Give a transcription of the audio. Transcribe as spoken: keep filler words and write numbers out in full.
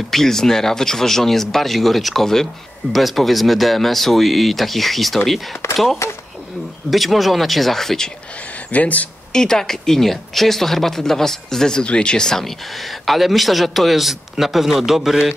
Pilsnera, wyczuwasz, że on jest bardziej goryczkowy, bez powiedzmy D M S-u i, i takich historii, to być może ona cię zachwyci. Więc i tak, i nie. Czy jest to herbata dla was, zdecydujecie sami. Ale myślę, że to jest na pewno dobry